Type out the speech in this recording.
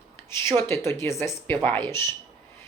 Що ти тоді заспіваєш?